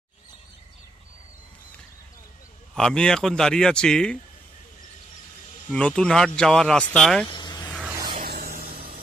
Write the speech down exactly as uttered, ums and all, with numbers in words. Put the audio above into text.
আমি এখন দাঁড়িয়ে আছি নতুনহাট যাওয়ার রাস্তায়।